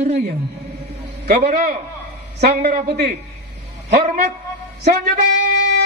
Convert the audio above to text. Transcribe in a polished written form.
Raya. Kepada Sang Merah Putih, hormat senjata.